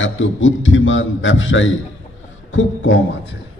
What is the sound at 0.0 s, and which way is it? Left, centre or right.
A man's voice, left.